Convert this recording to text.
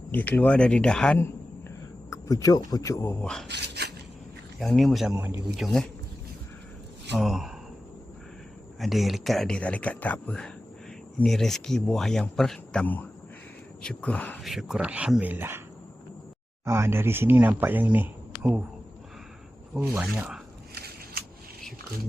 Dia keluar dari dahan ke pucuk, pucuk bawah. Yang ni pun sama di hujung eh. Oh. Ada yang lekat, ada yang tak lekat, tak apa. Ini rezeki buah yang pertama. Syukur, syukur alhamdulillah. Ah, dari sini nampak yang ini. Oh. Oh, banyak. Syukur.